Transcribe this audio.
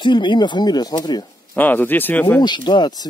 Имя, фамилия, смотри. А, тут есть имя, фамилия. Муж, да.